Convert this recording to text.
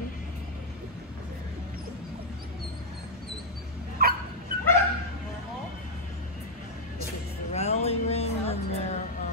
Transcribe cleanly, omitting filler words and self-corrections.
It's the rally ring and their.